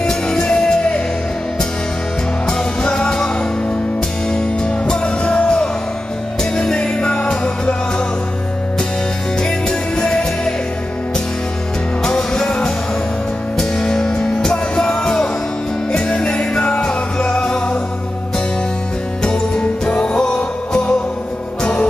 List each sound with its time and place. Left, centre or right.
0.0 s music: centre
2.4 s music: left
4.3 s music: left
9.4 s music: centre
12.0 s music: centre
19.6 s music: left